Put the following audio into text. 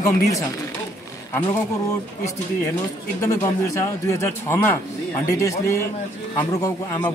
गम्भीर छ। हाम्रो गाउँको रोडको स्थिति हेर्नुहोस्, एकदमै गम्भीर छ। 2006मा 100 डेजले हाम्रो गाउँको आमा।